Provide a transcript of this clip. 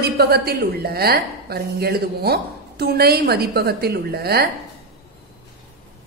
மதிப்பகத்தில் உள்ள, பாருங்க இங்க எழுதுவோம், துணை மதிப்பகத்தில் உள்ள.